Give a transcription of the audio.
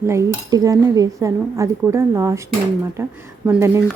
లైట్గానే వేసాను, అది కూడా లాస్ట్ అనమాట. ముందర నుంచి.